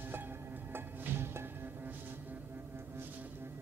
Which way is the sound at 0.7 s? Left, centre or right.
Right.